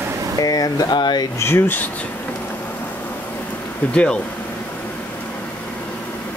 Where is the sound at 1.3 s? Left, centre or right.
Left.